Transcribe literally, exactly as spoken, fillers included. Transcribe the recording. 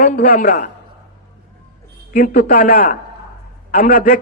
বন্ধু আমরা, কিন্তু তা না। আমরা।